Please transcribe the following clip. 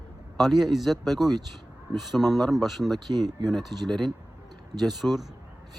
Aliye İzzet Begoviç, Müslümanların başındaki yöneticilerin cesur,